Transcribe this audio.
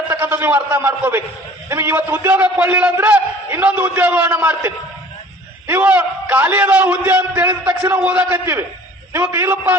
ಅಂತಕ್ಕಂಥದ್ದು ನೀವು ಅರ್ಥ ಮಾಡ್ಕೋಬೇಕು. ನಿಮಗೆ ಇವತ್ತು ಉದ್ಯೋಗ ಕೊಳ್ಳಿಲ್ಲ ಅಂದ್ರೆ ಇನ್ನೊಂದು ಉದ್ಯೋಗವನ್ನ ಮಾಡ್ತೀನಿ. ನೀವು ಖಾಲಿ ಅದಾವ ಹುದ್ದೆ ಅಂತ ಹೇಳಿದ ತಕ್ಷಣ ಓದಾಕತ್ತೀವಿ. ನೀವು ಇಲ್ಲಪ್ಪ.